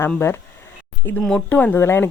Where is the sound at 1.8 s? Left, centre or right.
Left.